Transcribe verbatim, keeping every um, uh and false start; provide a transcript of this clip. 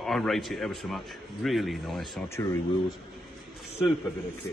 I rate it ever so much. Really nice artillery wheels. Super bit of kit.